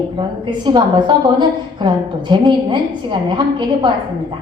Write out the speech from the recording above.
그런 글씨로 한번 써보는 그런 또 재미있는 시간을 함께 해보았습니다.